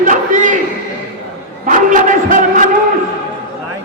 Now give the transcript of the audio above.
জাতি, বাংলাদেশের মানুষ।